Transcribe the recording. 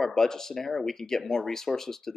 Our budget scenario, we can get more resources to